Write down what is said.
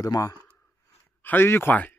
的吗？还有一块。